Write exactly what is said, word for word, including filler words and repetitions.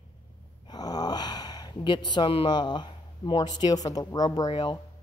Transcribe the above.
Uh, get some uh, more steel for the rub rail.